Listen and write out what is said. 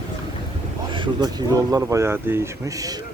Şuradaki yollar bayağı değişmiş.